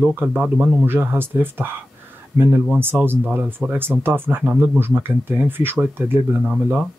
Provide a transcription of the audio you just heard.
Local بعده منه مجهز تيفتح من ال 1000 على ال 4X، لما بتعرفوا نحن عم ندمج مكنتين، في شوية تعديلات بدنا نعملها.